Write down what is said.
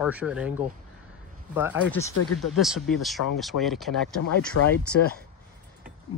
Harsh of an angle, but I just figured that this would be the strongest way to connect them. I tried to